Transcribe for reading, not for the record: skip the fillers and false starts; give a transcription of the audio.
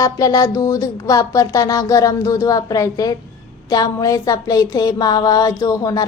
आपल्याला दूध वापरताना गरम दूध वापरायचे, त्यामुळेच आपल्या इथे मावा जो होणार.